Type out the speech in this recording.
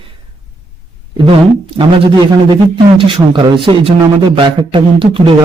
এবং আমরা যদি এখানে দেখি তিনটি সংখ্যা রয়েছে, এই জন্য আমাদের ব্র্যাকেটটা কিন্তু তুলে দেওয়া।